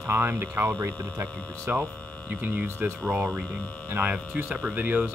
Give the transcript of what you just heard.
Time to calibrate the detector yourself, you can use this raw reading. And I have two separate videos.